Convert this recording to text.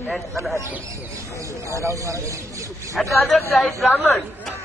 And unhappy. At the other side, Brahman.